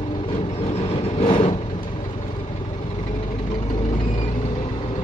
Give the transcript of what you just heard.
(no speech)